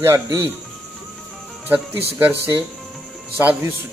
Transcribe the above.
D Chhattisgarh से साध्वी।